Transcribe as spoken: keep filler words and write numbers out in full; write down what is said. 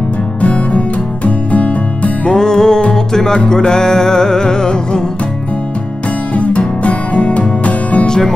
Monter ma colère. J'ai